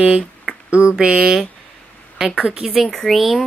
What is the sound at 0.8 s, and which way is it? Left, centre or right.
Speech, right.